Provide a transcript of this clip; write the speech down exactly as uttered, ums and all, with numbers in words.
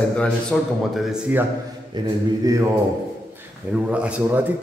Entrar el sol, como te decía en el video en un, hace un ratito.